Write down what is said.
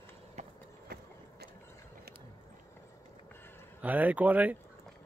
Allez, quoi, allez.